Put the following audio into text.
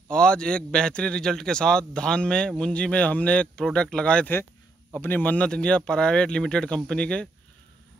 आज एक बेहतरीन रिजल्ट के साथ धान में मुंजी में हमने एक प्रोडक्ट लगाए थे अपनी मन्नत India private limited company के।